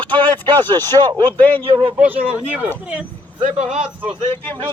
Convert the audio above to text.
Творець каже, що у день його Божого гніву це багатство, за яким люди.